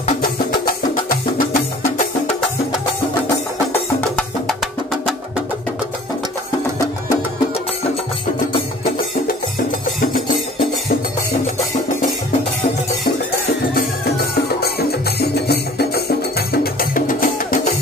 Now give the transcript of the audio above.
(no speech)